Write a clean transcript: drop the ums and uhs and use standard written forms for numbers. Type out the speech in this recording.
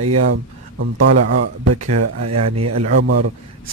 أيام انطلع بك يعني العمر.